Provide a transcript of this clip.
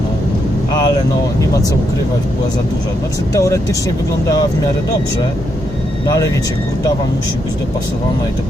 Ale no nie ma co ukrywać, była za duża. Znaczy teoretycznie wyglądała w miarę dobrze, no ale wiecie, kurtawa musi być dopasowana i to.